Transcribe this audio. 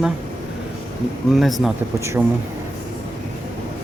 Не знати по чому.